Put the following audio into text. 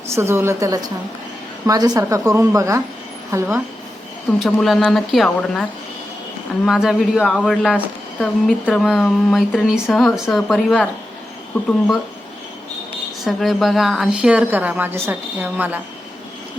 सजवलं त्याला छान. माझ्यासारखा करून बघा हलवा, तुमच्या मुलांना नक्की आवडणार. आणि माझा व्हिडिओ आवडला तर मित्र मैत्रिणीसह सहपरिवार कुटुंब सगळे बघा आणि शेअर करा माझ्यासाठी मला.